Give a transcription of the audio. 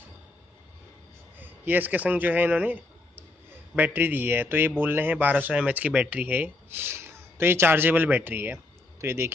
ये इसके संग जो है इन्होंने बैटरी दी है। तो ये बोल रहे हैं 1200 mAh की बैटरी है, तो ये चार्जेबल बैटरी है। तो ये देखिए।